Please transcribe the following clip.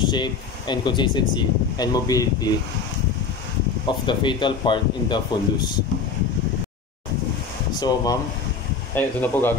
Shape and consistency and mobility of the fetal part in the fundus. So, ma'am, ay, ito na po.